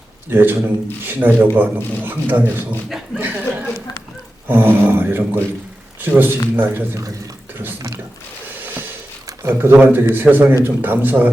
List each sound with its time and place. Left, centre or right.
0.3 s a man's voice: right
3.2 s a sound: right
4.4 s a man's voice: right
9.4 s a man's voice: right